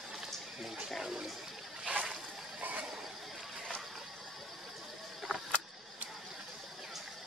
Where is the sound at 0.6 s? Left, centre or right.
Centre.